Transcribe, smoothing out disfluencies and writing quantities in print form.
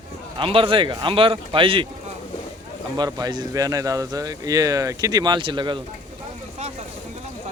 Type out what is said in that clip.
आंबरचं आहे का? आंबर पाहिजे, आंबर पाहिजे. बियाणं आहे दादाचं. हे किती माल शिल्लक अजून?